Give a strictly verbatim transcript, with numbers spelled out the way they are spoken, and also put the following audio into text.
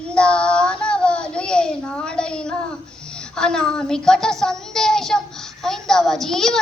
దానవాలు ఏనాడైనా అనామికట సందేశం హైందవ జీవన.